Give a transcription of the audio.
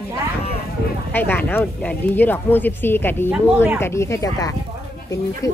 ไทบ้านเฮาดีอยู่ดอก หมู่ 14 ก็ดี หมู่อื่นก็ดี เขาเจ้าก็เป็นคือ